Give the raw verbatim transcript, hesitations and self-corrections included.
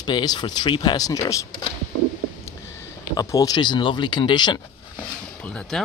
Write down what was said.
Space for three passengers. Upholstery is in lovely condition. Pull that down.